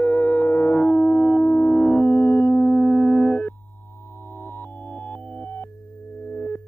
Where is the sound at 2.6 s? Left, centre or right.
Left.